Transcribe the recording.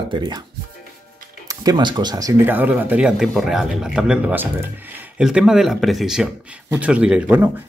Batería. ¿Qué más cosas? Indicador de batería en tiempo real. En la tablet lo vas a ver. El tema de la precisión. Muchos diréis, bueno,